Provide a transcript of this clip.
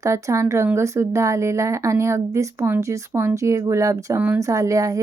छान रंगसुद्धा आलेला आहे आणि अगदी स्पॉन्जी स्पॉन्जी हे गुलाबजामुन झाले आहेत.